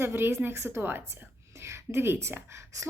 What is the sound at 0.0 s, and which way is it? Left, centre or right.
A woman's voice, right.